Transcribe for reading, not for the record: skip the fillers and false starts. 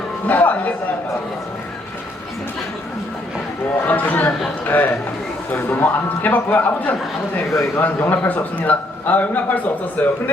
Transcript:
누가 아니겠습니까? 뭐, 아, 죄송해요. 네, 저희 너무 안 해봤고요. 아무튼 이건 용납할 수 없습니다. 아, 용납할 수 없었어요. 근데.